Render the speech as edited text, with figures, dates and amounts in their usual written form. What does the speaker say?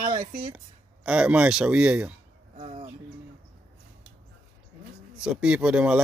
Alright, see it? Alright, Maisha, we hear you. So people them are